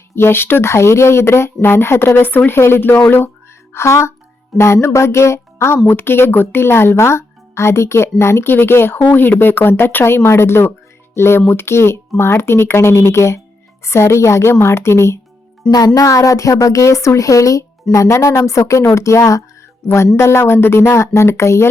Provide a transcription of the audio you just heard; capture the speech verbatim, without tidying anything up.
ಎಷ್ಟು ಧೈರ್ಯ ಇದ್ರೆ ನನ್ನ ಹತ್ರವೇ ಸುಳ್ಳು ಹೇಳಿದ್ಲು ಅವಳು. ಹಾ, ನನ್ನ ಬಗ್ಗೆ ಆ ಮುದ್ಕಿಗೆ ಗೊತ್ತಿಲ್ಲ ಅಲ್ವಾ? ಅದಕ್ಕೆ ನನ್ನ ಕಿವಿಗೆ ಹೂ ಇಡ್ಬೇಕು ಅಂತ ಟ್ರೈ ಮಾಡಿದ್ಲು. ಲೇ ಮುದ್ಕಿ, ಮಾಡ್ತೀನಿ ಕಣೆ ನಿನಗೆ, ಸರಿಯಾಗೆ ಮಾಡ್ತೀನಿ. ನನ್ನ ಆರಾಧ್ಯ ಬಗ್ಗೆ ಸುಳ್ಳು ಹೇಳಿ ನನ್ನನ್ನ ನಂಬ್ಸೋಕೆ ನೋಡ್ತೀಯಾ? ಒಂದಲ್ಲ ಒಂದು ದಿನ ನನ್ನ ಕೈಯಲ್ಲಿ.